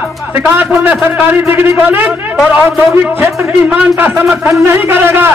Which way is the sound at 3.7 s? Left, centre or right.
Right.